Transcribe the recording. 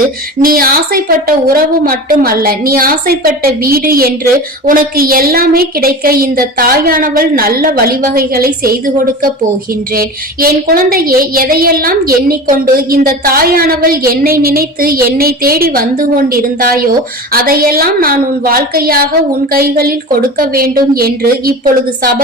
நீ ஆசைப்பட்ட உறவு மட்டுமல்ல, நீ ஆசைப்பட்ட வீடு என்று உனக்கு எல்லாமே கிடைக்க இந்த தாயானவள் நல்ல வழிவகைகளை செய்து கொடுக்க போகின்றேன். என் குழந்தையே, எதையெல்லாம் எண்ணிக்கொண்டு இந்த தாயானவள் என்னை நினைத்து என்னை தேடி வந்து கொண்டிருந்தாயோ அதையெல்லாம் நான் உன் வாழ்க்கையாக உன் கைகளில் கொடுக்க வேண்டும் என்று இப்பொழுது.